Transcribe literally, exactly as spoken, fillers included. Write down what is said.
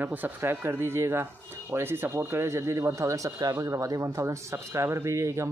को सब्सक्राइब कर दीजिएगा और ऐसी सपोर्ट करें, जल्दी जल्दी one thousand subscriber करवा दें। One thousand subscriber भी एक हम।